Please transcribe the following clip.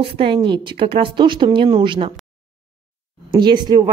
Толстая нить, как раз то, что мне нужно. Если у